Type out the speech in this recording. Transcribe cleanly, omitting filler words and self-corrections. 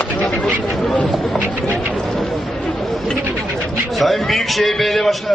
Sayın Büyükşehir Belediye Başkanı.